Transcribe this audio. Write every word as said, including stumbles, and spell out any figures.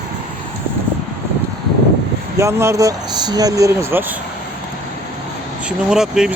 Yanlarda sinyallerimiz var. Şimdi Murat Bey.